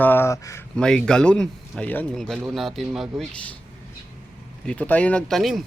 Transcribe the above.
May galon. Ayan, yung galon natin mga gawiks. Dito tayo nagtanim.